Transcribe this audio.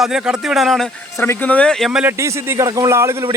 അതിനെ കടത്തിവിടാനാണ് ശ്രമിക്കുന്നത്. MLA T Siddique അടക്കമുള്ള ആളുകൾ ഇവിടെ.